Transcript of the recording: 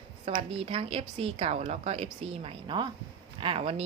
สวัสดีทั้ง FC เก่าแล้วก็ FC ใหม่เนาะ วันนี้